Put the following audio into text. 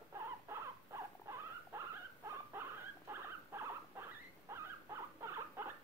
(no speech)